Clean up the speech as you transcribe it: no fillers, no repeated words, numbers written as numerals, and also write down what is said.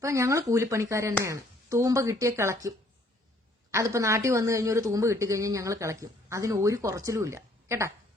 ഇപ്പം ഞങ്ങൾ കൂലിപ്പണിക്കാർ തന്നെയാണ്. തൂമ്പ കിട്ടിയ കിളയ്ക്കും. അതിപ്പോൾ നാട്ടിൽ വന്നു കഴിഞ്ഞാൽ ഒരു തൂമ്പ കിട്ടിക്കഴിഞ്ഞാൽ ഞങ്ങൾ കിളയ്ക്കും. അതിന് ഒരു കുറച്ചിലുമില്ല കേട്ടാ.